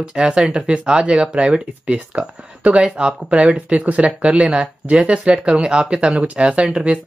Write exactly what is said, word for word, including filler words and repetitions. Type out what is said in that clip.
कुछ ऐसा इंटरफेस आ जाएगा प्राइवेट स्पेस का। तो गाइस आपको प्राइवेट स्पेस को सिलेक्ट कर लेना है। जैसे सिलेक्ट करोगे आपके सामने कुछ ऐसा इंटरफेस।